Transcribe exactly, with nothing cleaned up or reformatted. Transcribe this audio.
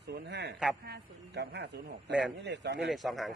ศูนย์ห้า ครับ ห้าศูนย์ กับห้าศูนย์หก แมน นี่เลขสอง นี่เลขสองหาง